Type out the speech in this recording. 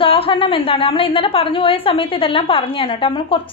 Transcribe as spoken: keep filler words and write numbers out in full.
ഉദാഹരണം എന്താണ്? നമ്മൾ ഇന്നലെ പറഞ്ഞു പോയ സമയത്ത് ഇതെല്ലാം പറഞ്ഞാണ് കേട്ടോ. നമ്മൾ കുറച്ച്.